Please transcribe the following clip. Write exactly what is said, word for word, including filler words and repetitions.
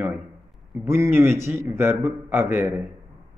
Buñ ñëwee ci verbe avere.